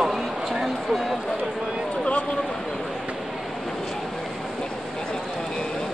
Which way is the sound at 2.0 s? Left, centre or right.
Left.